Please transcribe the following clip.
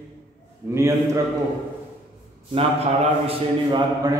નિયંત્રકોના ફાળા વિશેની વાત ભણ્યા.